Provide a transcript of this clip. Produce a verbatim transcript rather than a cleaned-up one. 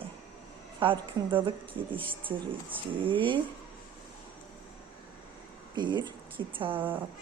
Farkındalık geliştirici bir kitap.